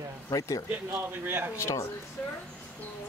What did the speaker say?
Right there. Getting all the reactions. Star.